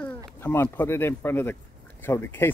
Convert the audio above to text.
Come on, put it in front of the, so the case.